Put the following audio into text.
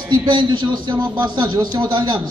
Stipendio ce lo stiamo abbassando, ce lo stiamo tagliando.